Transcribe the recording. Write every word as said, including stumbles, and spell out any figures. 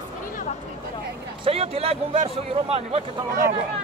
Se io ti leggo un verso di Romani, vuoi che te lo leggo?